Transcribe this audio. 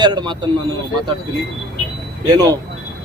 ಎರಡು ಮಾತನ್ನು ನಾನು ಮಾತಾಡ್ತೀನಿ. ಏನು.